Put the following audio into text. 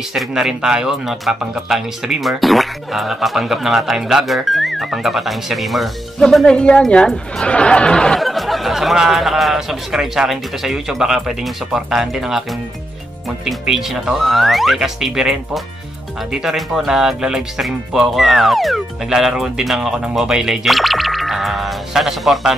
Stream na rin tayo, nagpapanggap tayong streamer, papanggap na nga tayong vlogger, papanggap pa tayong streamer. Ka ba nahiya niyan? Sa mga nakasubscribe sa akin dito sa YouTube, baka pwede niyong suportahan din ang aking munting page na to, Pekas TV rin po. Dito rin po, nagla-livestream po ako at naglalaro din ako ng Mobile Legends. Sana suportahan.